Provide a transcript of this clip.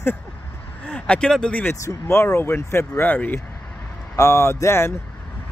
I cannot believe it. Tomorrow we're in February. Then.